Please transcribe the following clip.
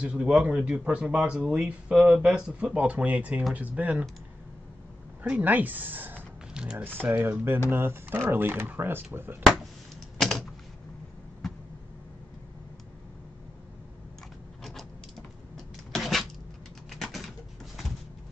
Welcome. We're going to do a personal box of the Leaf Best of Football 2018, which has been pretty nice. I gotta say, I've been thoroughly impressed with it.